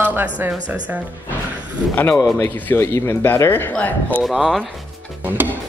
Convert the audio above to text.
Last night, I was so sad. I know it'll make you feel even better. What? Hold on.